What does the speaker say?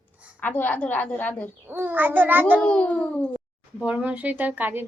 আদর আদর আদর আদর। আদর আদর। বরমশাই তার কাজে।